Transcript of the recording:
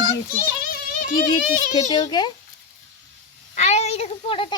দিয়েছিস? কি দিয়েছিস খেতে ওকে? আরে ওই দেখো পরোটা।